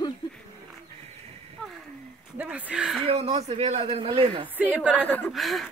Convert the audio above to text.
Demasiado. ¿Sí o no se ve la adrenalina? Sí, pero...